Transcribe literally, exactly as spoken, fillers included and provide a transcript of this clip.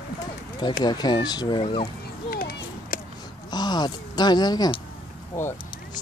Becky, I can't. She's way over there. Ah, oh, don't do that again. What?